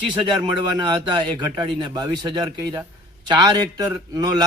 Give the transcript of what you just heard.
25,000 મળવાના હતા એ ઘટાડીને 22,000 કર્યા. 4 હેક્ટરનો.